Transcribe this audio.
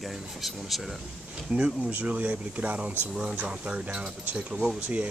Game, if you want to say that. Newton was really able to get out on some runs on third down in particular. What was he